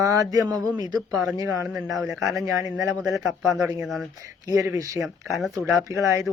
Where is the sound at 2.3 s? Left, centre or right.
Centre.